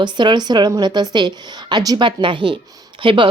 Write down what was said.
सरळ सरळ म्हणत असते, अजिबात नाही. हे बघ.